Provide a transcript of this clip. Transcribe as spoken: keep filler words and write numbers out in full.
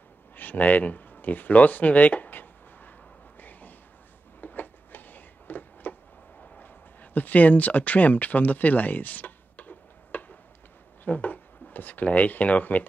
Schneiden die Flossen weg. The fins are trimmed from the fillets. So, das gleiche noch mit